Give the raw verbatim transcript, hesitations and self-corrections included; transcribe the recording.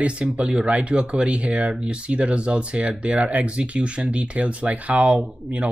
Simple. You write your query here, you see the results here. There are execution details like how, you know,